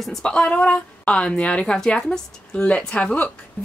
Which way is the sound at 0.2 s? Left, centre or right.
Left.